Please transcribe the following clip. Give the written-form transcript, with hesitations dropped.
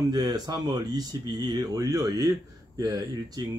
이제 3월 22일 월요일, 예, 일진.